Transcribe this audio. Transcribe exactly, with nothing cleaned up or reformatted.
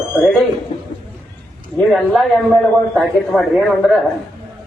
Ready. ನೀವೆಲ್ಲ M L ಗಳು ತಾಕೀತ್ ಮಾಡ್ರಿ. ಏನಂದ್ರ.